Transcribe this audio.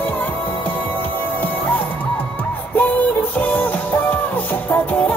내 이름 슈퍼 슈퍼.